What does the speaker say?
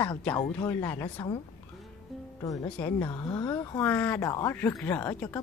Vào chậu thôi là nó sống. Rồi nó sẽ nở hoa đỏ rực rỡ cho các.